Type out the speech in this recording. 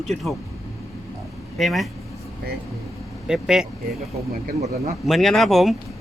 0.6 เป๊ะไหม เป๊ะ เป๊ะ โอเคก็คงเหมือนกันหมดแล้วเนาะ เหมือนกันนะครับผม